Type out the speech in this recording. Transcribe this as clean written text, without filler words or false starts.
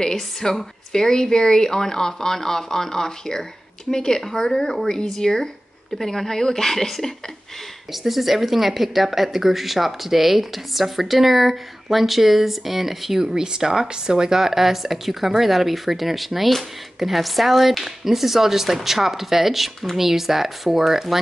So it's very, very on, off, on, off, on, off here. You can make it harder or easier depending on how you look at it. So this is everything I picked up at the grocery shop today. Stuff for dinner, lunches, and a few restocks. So I got us a cucumber, that'll be for dinner tonight. Gonna have salad. And this is all just like chopped veg. I'm gonna use that for lunch.